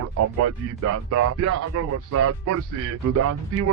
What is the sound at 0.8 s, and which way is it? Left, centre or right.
A man's voice, right.